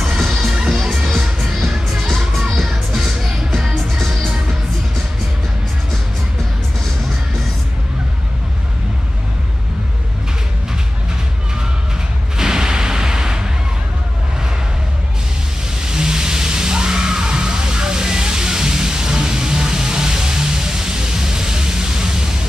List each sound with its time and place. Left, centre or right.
0.2 s music: centre
3.6 s music: centre
12.4 s a sound: centre
15.8 s music: centre